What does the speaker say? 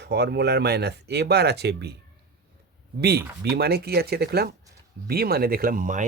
ফর্মুলার minus. এবার আছে B. B, B মানে কি আছে দেখলাম? বি মানে দেখলাম।